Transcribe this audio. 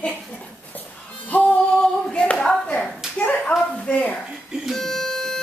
Home, get it out there. Get it out there.